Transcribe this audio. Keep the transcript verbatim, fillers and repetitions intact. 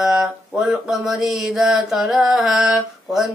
والقمر إذا تلاها.